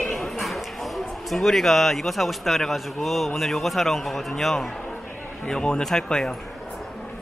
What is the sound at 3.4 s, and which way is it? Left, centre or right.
A man's voice, centre.